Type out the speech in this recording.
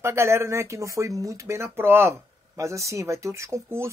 Pra galera, né, que não foi muito bem na prova. Mas assim, vai ter outros concursos.